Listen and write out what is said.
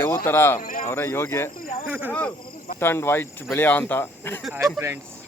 ಥರ ಅವರೇ Yogi and white ಬೆಳೆಯ ಅಂತ. Hi friends.